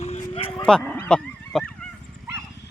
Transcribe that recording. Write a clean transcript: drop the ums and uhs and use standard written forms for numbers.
పా పా పా.